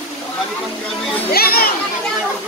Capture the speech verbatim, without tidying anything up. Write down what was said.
Malipat kami.